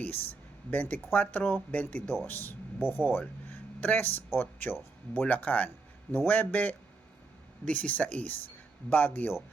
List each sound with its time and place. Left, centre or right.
0.0 s speech: left